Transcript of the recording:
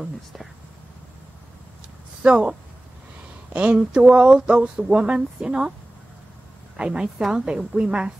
There. So, and to all those women, you know, like myself, that we must